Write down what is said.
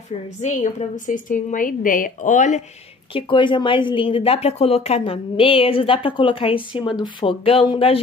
Florzinha, pra vocês terem uma ideia. Olha que coisa mais linda. Dá pra colocar na mesa, dá pra colocar em cima do fogão, dá.